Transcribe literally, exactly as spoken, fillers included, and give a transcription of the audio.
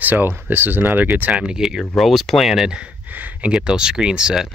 So this is another good time to get your rows planted and get those screens set.